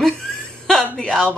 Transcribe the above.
On the album.